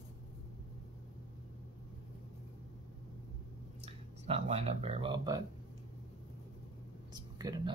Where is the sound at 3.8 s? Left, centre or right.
Centre.